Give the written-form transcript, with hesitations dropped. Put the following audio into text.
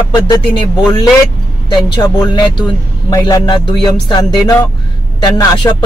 पद्धतीने बोललेत, त्यांच्या बोलण्यातून महिलांना दुय्यम स्थान देणं, त्यांना अशा.